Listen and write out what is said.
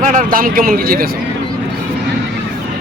দাম কেমন কি যেতেছ?